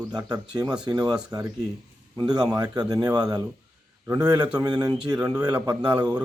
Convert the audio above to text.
Doctor చీమ శ్రీనివాస్ గారికి ముందుగా మా యొక్క ధన్యవాదాలు. 2009 నుంచి 2014 వరకు.